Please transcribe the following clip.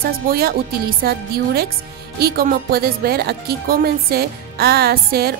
Voy a utilizar Diurex y como puedes ver aquí comencé a hacer